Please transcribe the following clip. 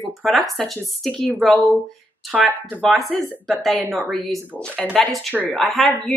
Products such as sticky roll type devices, but they are not reusable. And that is true. I have